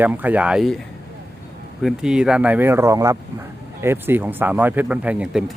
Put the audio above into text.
ยามขยาย พื้นที่ด้านในไว้รองรับ FC ของสาวน้อยเพชรบ้านแพงอย่างเต็มที่